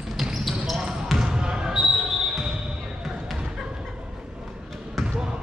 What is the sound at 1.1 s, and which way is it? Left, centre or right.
Basketball bounce, centre.